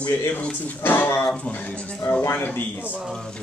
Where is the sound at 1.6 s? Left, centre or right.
Left.